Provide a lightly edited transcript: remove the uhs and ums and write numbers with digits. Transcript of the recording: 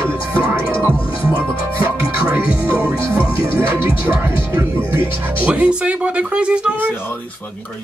Bullets flying, all these motherfucking crazy stories. Fuck it, let me try it. Stripper bitch. What he say about the crazy stories? He said all these fucking crazy.